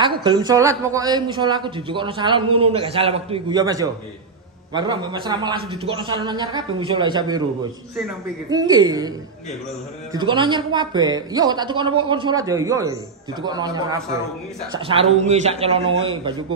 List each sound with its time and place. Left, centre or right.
0.0 s speech: centre
8.5 s speech: centre
10.1 s speech: centre